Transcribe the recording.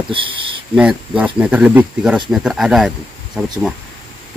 200 meter lebih, 300 meter ada itu sahabat semua.